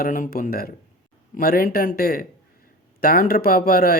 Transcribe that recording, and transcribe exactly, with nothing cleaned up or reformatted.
మరణం పొందారు. మరేంటంటే తాండ్ర పాపారాయుడు.